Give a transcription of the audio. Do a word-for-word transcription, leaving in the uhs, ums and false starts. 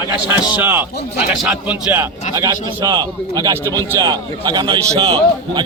টাকা সাতশো টাকা সাত পঞ্চা টাকা আটশো টাকা আটশো পঞ্চা টাকা নয়শো।